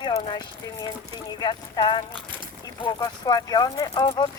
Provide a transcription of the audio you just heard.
Błogosławionaś Ty między niewiastami i błogosławiony owoc